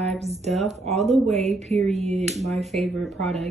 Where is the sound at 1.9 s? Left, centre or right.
Centre.